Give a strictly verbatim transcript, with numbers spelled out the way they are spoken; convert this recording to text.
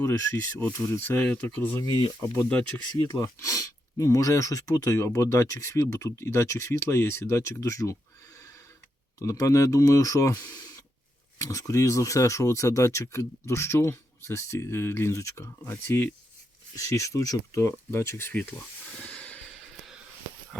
Шість отворів. Це, я так розумію, або датчик світла. Ну, може, я щось путаю, або датчик світла, бо тут і датчик світла є, і датчик дощу. То, напевно, я думаю, що, скоріше за все, що це датчик дощу, це лінзочка, а ці шість штучок — то датчик світла.